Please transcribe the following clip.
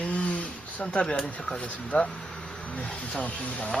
센터 베어링 체크하겠습니다. 네, 이상 없습니다.